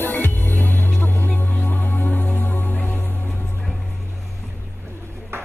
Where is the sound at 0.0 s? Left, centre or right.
Left.